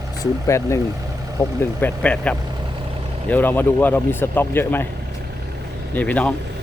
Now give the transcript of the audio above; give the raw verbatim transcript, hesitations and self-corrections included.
ศูนย์ แปด หนึ่ง หก หนึ่ง แปด แปด ครับ เดี๋ยวเรามาดูว่าเรามีสต็อกเยอะไหม นี่พี่น้อง